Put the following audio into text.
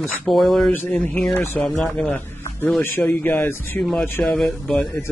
Spoilers in here, so I'm not going to really show you guys too much of it, but it's